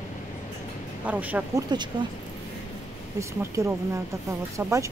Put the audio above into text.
Хорошая курточка. Здесь маркированная вот такая вот собачка.